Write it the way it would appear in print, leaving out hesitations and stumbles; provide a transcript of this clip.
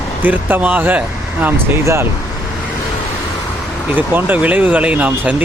திருத்தமாக நாம் செய்தால் இது போன்ற விளைவுகளை நாம்